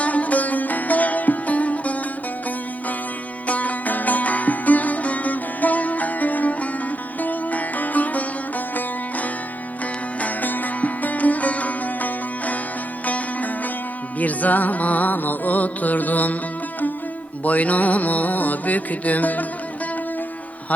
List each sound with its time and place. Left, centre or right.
0.0 s music: left
3.4 s music: left
10.2 s sitar: left
13.1 s music: left
17.4 s music: left